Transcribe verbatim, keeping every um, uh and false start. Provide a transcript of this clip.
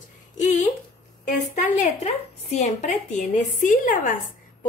Y esta letra siempre tiene sílabas.